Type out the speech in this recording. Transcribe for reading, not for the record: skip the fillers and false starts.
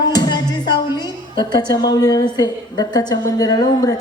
उंबराची सावली. दत्ताच्या माऊलीला नसते, दत्ताच्या मंदिराला उंबराची.